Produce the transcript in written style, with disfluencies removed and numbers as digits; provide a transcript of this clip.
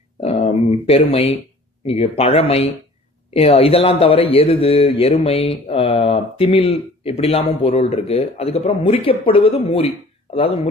பெருமை, பழமை, இதெல்லாம் தவிர எருது, எருமை, திமில் இப்படி இல்லாமல் பொருள் இருக்கு. அதுக்கப்புறம் முறிக்கப்படுவது மூரி, அதாவது.